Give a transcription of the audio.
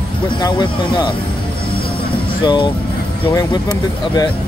Not whip enough. So go ahead and whip them a bit.